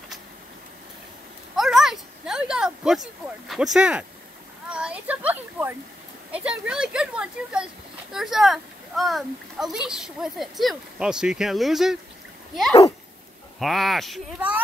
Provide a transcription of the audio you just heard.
All right, now we got a boogie board. What's that? It's a boogie board. It's a really good one too, because there's a leash with it too. Oh, so you can't lose it? Yeah. Hush.